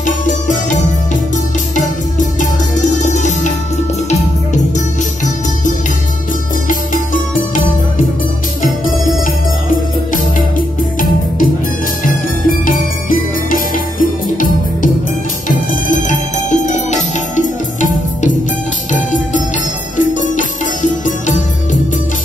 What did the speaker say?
(no speech)